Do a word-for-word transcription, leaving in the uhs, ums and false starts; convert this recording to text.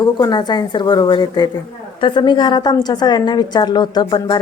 बघू कोणाचा आन्सर बरोबर येतंय ते. तसं मी घरात आमच्या सगळ्यांना विचारलं होतं, पण.